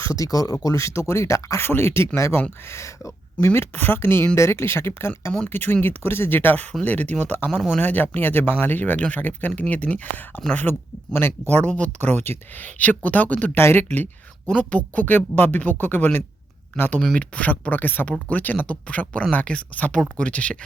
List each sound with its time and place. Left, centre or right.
0.0 s speech: left
13.6 s speech: left
17.2 s speech: centre